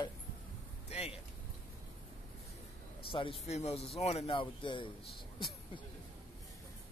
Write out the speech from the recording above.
Damn. That's how these females is on it nowadays.